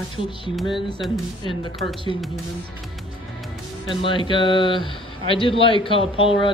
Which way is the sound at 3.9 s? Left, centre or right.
Centre.